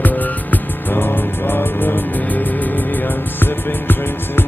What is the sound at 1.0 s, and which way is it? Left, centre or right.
Music, left.